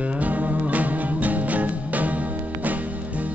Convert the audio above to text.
Down.